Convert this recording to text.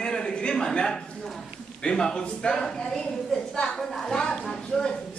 Rik'in ri' manäq, ri' ma ütz ta.